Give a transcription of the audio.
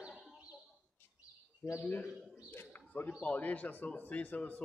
Você é de? Sou de Paulista, sou Cícero, sou.